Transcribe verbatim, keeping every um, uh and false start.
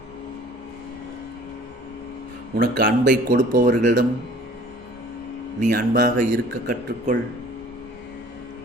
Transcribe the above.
உனக்கு அன்பை கொடுப்பவர்களிடம் நீ அன்பாக இருக்க கற்றுக்கொள்.